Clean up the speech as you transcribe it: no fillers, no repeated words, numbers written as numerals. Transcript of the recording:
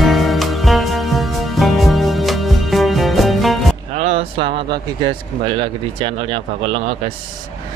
Halo, selamat pagi guys, kembali lagi di channelnya Bakul Lengo guys.